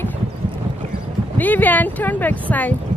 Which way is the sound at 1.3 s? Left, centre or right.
Centre.